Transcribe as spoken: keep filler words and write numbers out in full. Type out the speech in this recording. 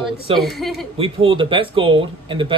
So we pulled the best gold and the best.